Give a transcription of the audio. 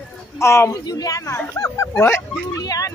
Juliana. What? Juliana.